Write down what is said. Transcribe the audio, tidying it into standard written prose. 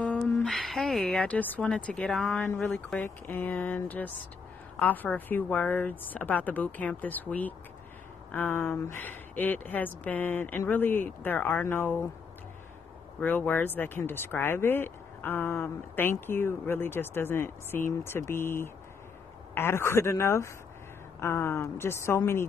Hey, I just wanted to get on really quick and just offer a few words about the boot camp this week. It has been, and really there are no real words that can describe it. Thank you really just doesn't seem to be adequate enough. Just so many